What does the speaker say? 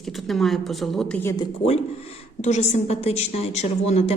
Тут немає позолоти, є деколь, дуже симпатична, і червона.